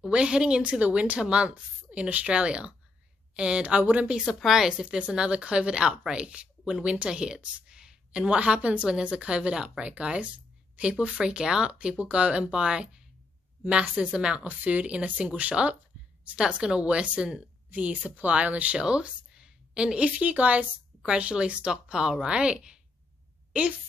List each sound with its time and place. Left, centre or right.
0.0 s speech: right
1.2 s speech: right
2.0 s speech: right
2.3 s speech: right
4.3 s speech: centre
4.8 s speech: right; by 8.0 s centre
8.1 s speech: right
11.1 s speech: right
14.4 s speech: right
16.3 s speech: right
17.6 s speech: right
18.8 s a sound: right
20.0 s a woman's voice: right